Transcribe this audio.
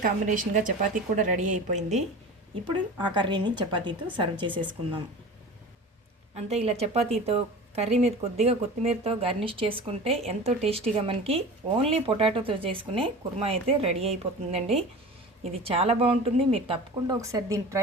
కాంబినేషన్గా చపాతీ కూడా రెడీ అయిపోయింది. ఇప్పుడు ఆ కర్రీని చపాతీతో సర్వ్ చేసేసుకుందాం. అంతే, ఇలా చపాతీతో కర్రీ మీద కొద్దిగా కొత్తిమీరతో గార్నిష్ చేసుకుంటే ఎంతో టేస్టీగా మనకి ఓన్లీ పొటాటోతో చేసుకునే కుర్మా అయితే రెడీ అయిపోతుందండి. ఇది చాలా బాగుంటుంది. మీరు తప్పకుండా ఒకసారి దీన్ని ట్రై.